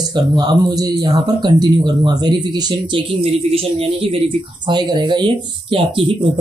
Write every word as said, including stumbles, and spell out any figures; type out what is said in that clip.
कर दूंगा। अब मुझे यहाँ पर कंटिन्यू कर दूंगा। Verification, checking verification, यानी कि वेरीफाई करेगा ये कि आपकी ही प्रॉपर्टी।